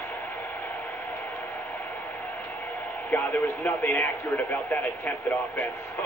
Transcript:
God, there was nothing accurate about that attempted offense.